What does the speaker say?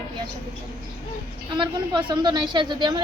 বিয়া শাদী করবো। আমার কোনো পছন্দ নাই, সে যদি আমার।